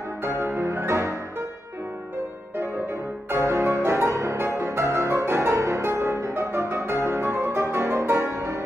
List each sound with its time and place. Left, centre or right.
0.2 s music: right
3.3 s music: right